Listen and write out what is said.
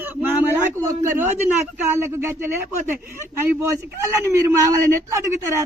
మామలకు ఒక్క రోజు నాకు కాళ్ళకు గజ్జ లేకపోతే నా ఈ బోసి కాళ్ళని మీరు మామలని ఎట్లా అడుగుతారా?